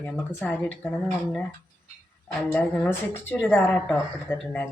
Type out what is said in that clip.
നമുക്ക് സാരി എടുക്കണമെന്ന് പറഞ്ഞാൽ അല്ല, ഞങ്ങൾ സെറ്റ് ചുരിദാറാട്ടോ എടുത്തിട്ടുണ്ടായിരുന്നു.